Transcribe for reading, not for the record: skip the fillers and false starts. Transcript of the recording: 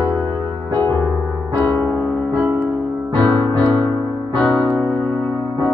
(no speech)